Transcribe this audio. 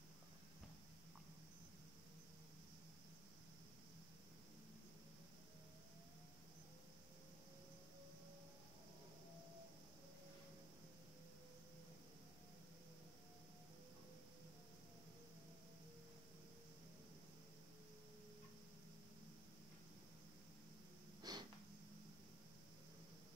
(no speech)